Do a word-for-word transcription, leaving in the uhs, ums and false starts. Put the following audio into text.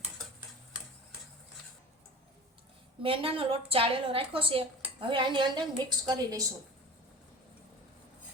મેંદાનો લોટ ચાળેલો રાખ્યો છે. હવે આની અંદર મિક્સ કરી લઈશું.